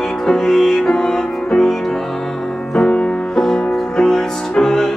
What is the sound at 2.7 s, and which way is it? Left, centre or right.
Music, centre.